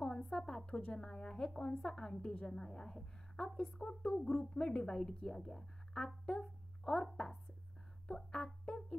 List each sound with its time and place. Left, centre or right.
0.2 s a woman's voice: centre
8.3 s music: centre